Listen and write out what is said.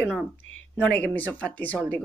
Io non è che mi sono fatti i soldi.